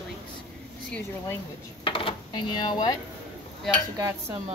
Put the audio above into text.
Excuse your language. And you know what? We also got some.